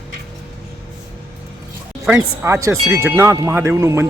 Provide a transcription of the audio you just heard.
Friends, આ છે શ્રી જગન્નાથ મહાદેવનું મંદિર.